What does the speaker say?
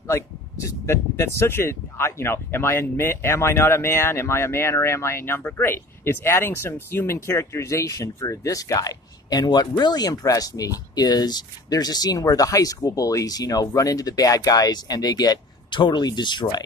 Like, just that's such a, you know, am I not a man? Am I a man or am I a number? Great. It's adding some human characterization for this guy. And what really impressed me is there's a scene where the high school bullies, you know, run into the bad guys and they get totally destroyed.